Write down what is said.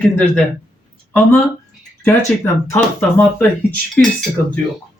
Kinder'de. Ama gerçekten tatta matta hiçbir sıkıntı yok.